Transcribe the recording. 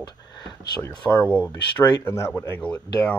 So your firewall would be straight, and that would angle it down.